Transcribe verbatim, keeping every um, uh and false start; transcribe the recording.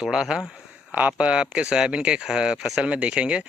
तोड़ा था। आप आपके सोयाबीन के फसल में देखेंगे।